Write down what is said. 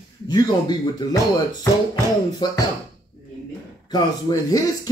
You're going to be with the Lord so on forever. Because when his